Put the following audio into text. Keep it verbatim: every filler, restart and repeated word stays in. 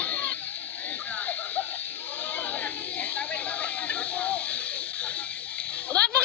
Huwag mo.